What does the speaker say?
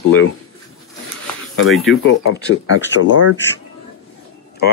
Blue. Now they do go up to extra large. Oh,